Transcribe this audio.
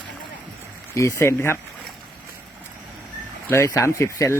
กี่เซนครับ เลย30 เซน